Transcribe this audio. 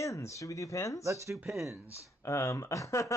Pins. Should we do pins? Let's do pins.